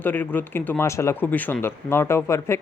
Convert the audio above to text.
কবুতরের গ্রোথ কিন্তু মাশাআল্লাহ খুবই সুন্দর, নরটাও পারফেক্ট।